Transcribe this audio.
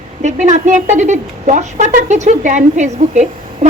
দেখবেন আপনি একটা যদি 10 পাতা কিছু দেন ফেসবুকে।